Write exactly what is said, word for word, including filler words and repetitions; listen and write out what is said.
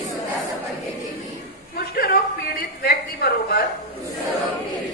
कुष्ठरोग पीडित व्यक्तीबरोबर.